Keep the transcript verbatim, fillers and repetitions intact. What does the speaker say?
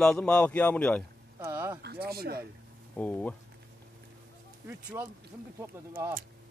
Lazım. Ha bak yağmur yağıyor. Ha, yağmur yağıyor. Oo. Üç çuval fındık topladık aha.